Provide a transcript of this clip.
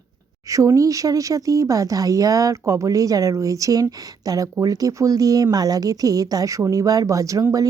শনি সাড়ে সাতি বা ধাইয়ার কবলে যারা রয়েছেন তারা কলকে ফুল দিয়ে মালা গেঁথে তা শনিবার বজরংবলী।